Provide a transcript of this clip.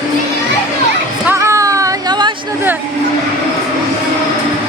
Aa, yavaşladı.